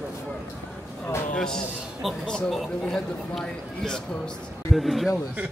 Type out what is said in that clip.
Oh. So then we had to fly East Coast. You're gonna be jealous.